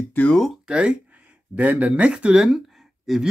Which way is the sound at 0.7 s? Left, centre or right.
Centre.